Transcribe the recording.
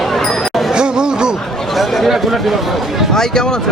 ভাই কেমন আছেন?